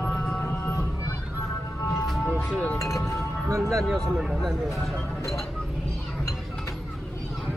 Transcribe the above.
那你要什么？那你要。